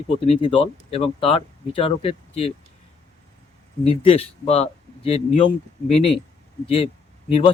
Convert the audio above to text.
প্রতিনিধি দল এবং তার বিচারকের যে নির্দেশ বা যে নিয়ম মেনে যে নির্বাচন।